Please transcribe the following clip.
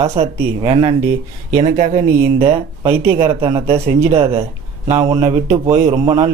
ராசாத்தி வேணாண்டி, எனக்காக நீ இந்த பைத்தியக்காரத்தனத்தை செஞ்சிடாத. நான் உன்னை விட்டு போய் ரொம்ப நாள்.